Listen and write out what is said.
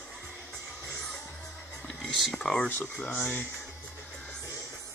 My DC power supply.